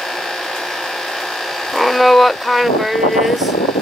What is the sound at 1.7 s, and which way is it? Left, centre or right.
Speech, centre.